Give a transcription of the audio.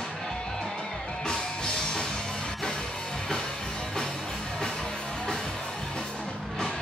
(no speech)